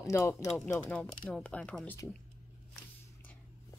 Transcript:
No, no, no, no, no, I promised you.